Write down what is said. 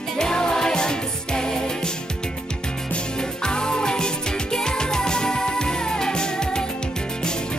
Now I understand. We're always together.